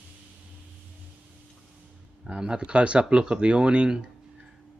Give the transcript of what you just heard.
Have a close-up look of the awning.